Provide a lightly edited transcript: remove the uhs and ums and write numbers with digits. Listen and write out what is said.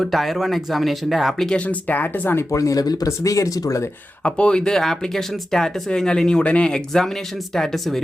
Tyre 1 എക്സാമിനേഷന്റെ application status ആണ് ഇപ്പോൾ നിലവിൽ പ്രസിദ്ധീകരിച്ചിട്ടുള്ളത്. അപ്പോൾ ഇത് ആപ്ലിക്കേഷൻ സ്റ്റാറ്റസ് കഴിഞ്ഞാൽ ഇനി ഉടനെ എക്സാമിനേഷൻ സ്റ്റാറ്റസ് വരും.